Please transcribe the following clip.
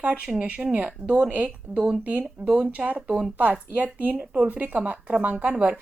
180021232425 या तीन toll free क्रमांकांवर.